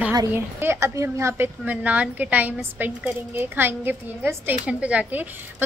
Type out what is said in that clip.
रही है। अभी हम यहाँ पे इत्मीनान के टाइम स्पेंड करेंगे, खाएंगे पिएंगे, स्टेशन पे जाके।